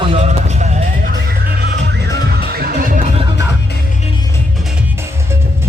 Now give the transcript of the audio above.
कोई और रास्ता है?